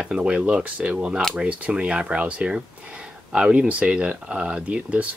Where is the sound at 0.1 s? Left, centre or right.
Right.